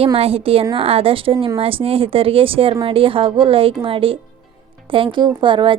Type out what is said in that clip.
ಈ ಮಾಹಿತಿಯನ್ನು ಆದಷ್ಟು ನಿಮ್ಮ ಸ್ನೇಹಿತರಿಗೆ ಶೇರ್ ಮಾಡಿ ಹಾಗೂ ಲೈಕ್ ಮಾಡಿ. Thank you for watching.